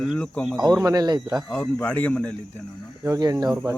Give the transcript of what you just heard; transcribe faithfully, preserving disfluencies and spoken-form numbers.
Full ಕೋಮ. ಅವ್ರ ಮನೆಯಲ್ಲೇ ಇದ್ರಾ? ಅವ್ರ ಬಾಡಿಗೆ ಮನೆಯಲ್ಲಿದ್ದೆ ನಾನು. ಯೋಗಿ ಅಣ್ಣ ಅವ್ರ.